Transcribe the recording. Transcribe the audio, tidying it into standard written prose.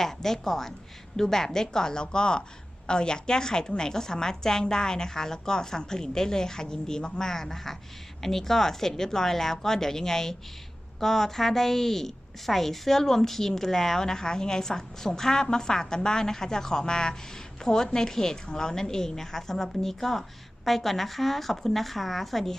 บได้ก่อน ดูแบบได้ก่อนแล้วก็อยากแก้ไขตรงไหนก็สามารถแจ้งได้นะคะ แล้วก็สั่งผลิตได้เลยค่ะยินดีมากๆนะคะ อันนี้ก็เสร็จเรียบร้อยแล้วก็เดี๋ยวยังไง ก็ถ้าได้ ใส่เสื้อรวมทีมกันแล้วนะคะ ยังไงฝากส่งภาพมาฝากกันบ้างนะคะ จะขอมาโพสต์ในเพจของเรานั่นเองนะคะสำหรับวันนี้ก็ไปก่อนนะคะ ขอบคุณนะคะ สวัสดี